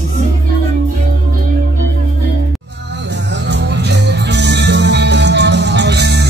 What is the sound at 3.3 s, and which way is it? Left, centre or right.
Music, right.